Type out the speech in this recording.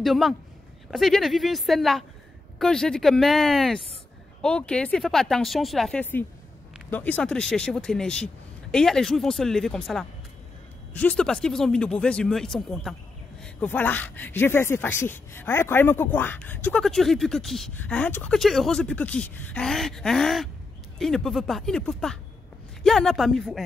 Rapidement. Parce qu'ils viennent de vivre une scène là, que j'ai dit que mince. Ok, s'ils ne font pas attention sur la fête-ci. Donc, ils sont en train de chercher votre énergie. Et il y a les jours, ils vont se lever comme ça là. Juste parce qu'ils vous ont mis de mauvaise humeur, ils sont contents. Que voilà, j'ai fait c'est fâché. Ouais, croyez-moi que quoi? Tu crois que tu ris plus que qui? Hein? Tu crois que tu es heureuse plus que qui? Hein? Hein? Ils ne peuvent pas, ils ne peuvent pas. Il y en a parmi vous. Hein?